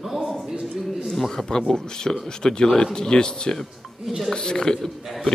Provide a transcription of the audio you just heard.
Махапрабху все, что делает, есть.